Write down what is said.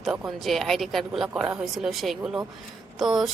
তখন যে আইডি কার্ডগুলো করা হয়েছিল সেইগুলো। তো।